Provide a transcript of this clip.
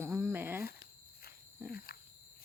แหม